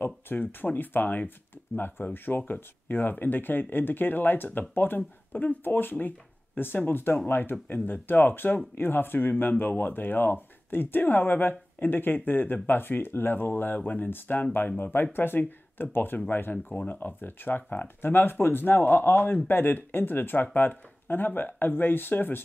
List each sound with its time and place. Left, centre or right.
0.0 s speech: left
16.6 s speech: left